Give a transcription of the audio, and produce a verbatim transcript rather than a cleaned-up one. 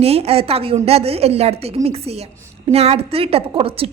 പിന്നെ തവി കൊണ്ട് അത് എല്ലായിടത്തേക്കും മിക്സ് ചെയ്യുക. പിന്നെ അടുത്ത് ഇട്ടപ്പോൾ കുറച്ചിട്ട്.